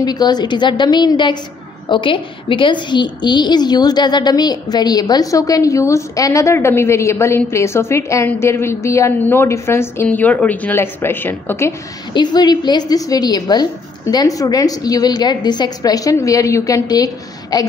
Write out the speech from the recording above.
Because it is a dummy index. Okay, because e is used as a dummy variable, so can use another dummy variable in place of it, and there will be a no difference in your original expression. Okay, if we replace this variable, then students, you will get this expression where you can take